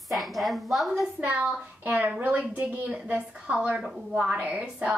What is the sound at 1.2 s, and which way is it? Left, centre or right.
A woman's voice, centre.